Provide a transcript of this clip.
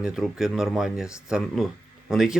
Трубки нормальні. Ну, вони ті.